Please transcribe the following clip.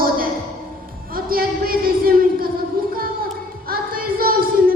От якби десь зимонька заблукала, а то й зовсім не.